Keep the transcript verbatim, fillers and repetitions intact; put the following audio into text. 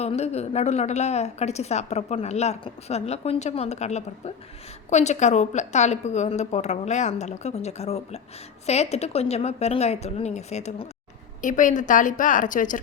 வந்து நடுவில் நடுவில் கடித்து சாப்பிட்றப்போ நல்லாயிருக்கும். ஸோ அதனால் கொஞ்சமாக வந்து கடலைப்பருப்பு, கொஞ்சம் கருவேப்பிலை, தாளிப்புக்கு வந்து போடுறவங்களே அந்தளவுக்கு கொஞ்சம் கருவேப்பிலை சேர்த்துட்டு கொஞ்சமாக பெருங்காயத்தூள் நீங்கள் சேர்த்துக்கோங்க. இப்போ இந்த தாளிப்பை அரைச்சி வச்சிருக்க.